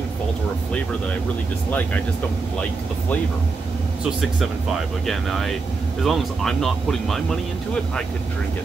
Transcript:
Fault or a flavor that I really dislike. I just don't like the flavor. So 675. Again, as long as I'm not putting my money into it, I could drink it.